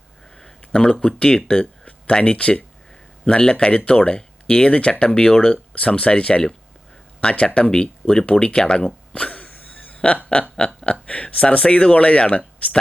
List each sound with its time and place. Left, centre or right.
0.3 s speech: centre
3.2 s speech: centre
3.8 s speech: left
9.1 s cough: left
9.5 s a sound: left
10.6 s speech: left